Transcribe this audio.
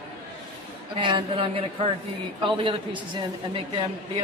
And then I'm going to card all the other pieces in and make them the